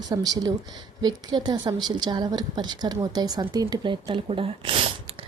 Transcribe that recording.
సమస్యలు, వ్యక్తిగత సమస్యలు చాలా వరకు పరిష్కారం అవుతాయి. సొంత ఇంటి ప్రయత్నాలు కూడా.